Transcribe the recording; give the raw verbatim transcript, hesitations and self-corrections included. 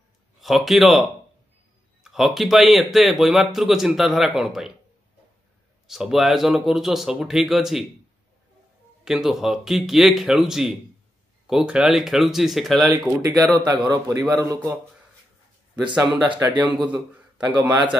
ହକିର ହକି ପାଇଁ ଏତେ ବୈମାତୃକ ଚିନ୍ତାଧାରା କ'ଣ ପାଇଁ? ସବୁ ଆୟୋଜନ କରୁଛ, ସବୁ ଠିକ୍ ଅଛି, କିନ୍ତୁ ହକି କିଏ ଖେଳୁଛି, କେଉଁ ଖେଳାଳି ଖେଳୁଛି, ସେ ଖେଳାଳି କେଉଁଠିକାର, ତା ଘର ପରିବାର ଲୋକ ବିର୍ସା ମୁଣ୍ଡା ଷ୍ଟାଡିୟମକୁ ତାଙ୍କ ମା।